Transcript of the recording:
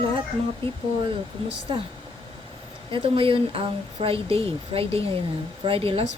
Lahat mga people, kumusta? Ito ngayon ang Friday. Friday ngayon ha. Friday, last.